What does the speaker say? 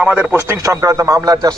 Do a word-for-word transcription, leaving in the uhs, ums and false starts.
আমাদের পোস্টিং সংক্রান্ত মামলার যা।